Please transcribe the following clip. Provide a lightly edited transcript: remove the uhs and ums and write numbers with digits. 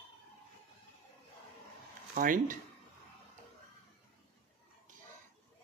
Find.